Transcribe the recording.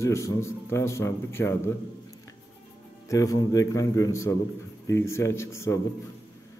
Yazıyorsunuz. Daha sonra bu kağıdı telefonunuzda ekran görüntüsü alıp, bilgisayar çıktısı alıp.